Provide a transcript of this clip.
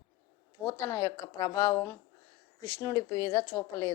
పూతన యొక్క ప్రభావం కృష్ణుడి మీద చూపలేదు.